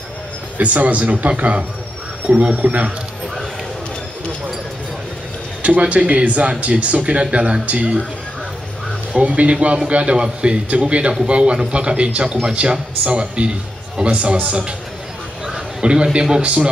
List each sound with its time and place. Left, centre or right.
0.6 s speech: right
2.2 s speech: right
5.6 s speech: right
9.1 s speech: right
15.4 s a man's voice: centre